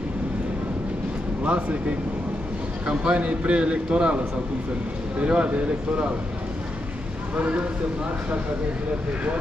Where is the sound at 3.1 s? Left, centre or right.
Right.